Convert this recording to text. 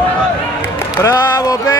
Bravo,